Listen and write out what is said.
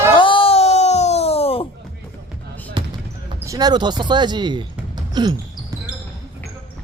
오! 시나리오 더 썼어야지.